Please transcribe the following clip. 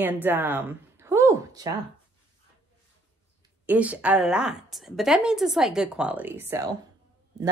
And whew, cha. It's a lot, but that means it's like good quality. So.